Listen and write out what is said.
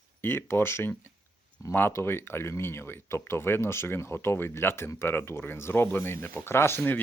І поршень матовий алюмінієвий. Тобто видно, що він готовий для температур. Він зроблений, не покрашений.